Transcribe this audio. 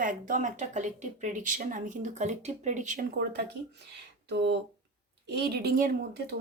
একদম একটা collective prediction, আমি কিন্তু কালেকটিভ প্রেডিকশন করে থাকি। তো এই রিডিংয়ের মধ্যে।